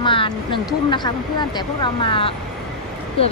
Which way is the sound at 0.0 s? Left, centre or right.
Centre.